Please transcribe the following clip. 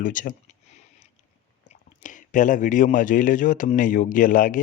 છે. પહેલાં વિડીયોમાં જોઈ લેજો, તમને યોગ્ય લાગે.